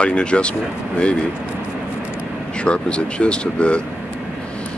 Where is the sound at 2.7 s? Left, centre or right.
Centre.